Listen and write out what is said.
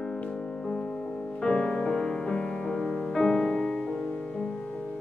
(no speech)